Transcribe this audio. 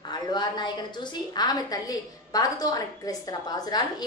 ఆళ్వార్ నాయకను చూసి ఆమె తల్లి బాధతో అనుగ్రహిస్తున్న పాసురాలు.